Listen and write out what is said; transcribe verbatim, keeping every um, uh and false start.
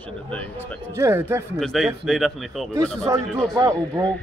That they expected. Yeah, definitely. Because they, definitely. they definitely thought we weren't about This is how you do a battle, bro.